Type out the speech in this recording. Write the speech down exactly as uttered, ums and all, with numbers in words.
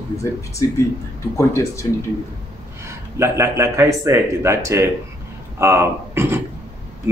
The Z C P to contest twenty twenty-three? Like, like, like I said, that uh, uh,